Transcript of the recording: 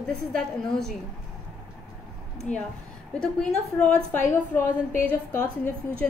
This is that energy. Yeah. With the Queen of Rods, Five of Rods and Page of Cups in your future.